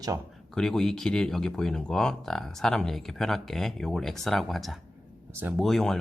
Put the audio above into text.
그리고 이 길이 여기 보이는 거, 딱 사람을 이렇게 표현할게. 요걸 X라고 하자. 그래서 뭐 이용하려고?